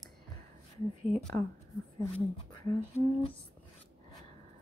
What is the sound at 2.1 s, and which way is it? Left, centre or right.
Speech, centre.